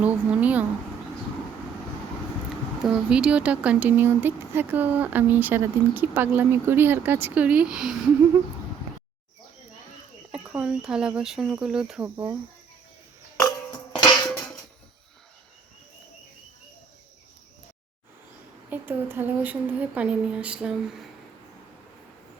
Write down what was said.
লোভনীয়। তো ভিডিওটা কন্টিনিউ দেখতে থাকো, আমি সারাদিন কি পাগলামি করি আর কাজ করি। এখন থালা বাসনগুলো ধোবো। এই তো থালা বাসন ধুয়ে পানি নিয়ে আসলাম।